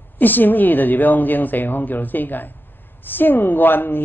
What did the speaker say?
一心一意就是欲往生西方极乐世界，信愿。